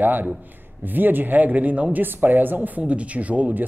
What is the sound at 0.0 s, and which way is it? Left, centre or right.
Speech, right.